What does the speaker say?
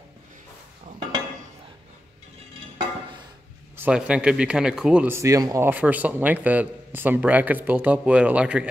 So I think it'd be kind of cool to see them offer something like that. Some brackets built up with electric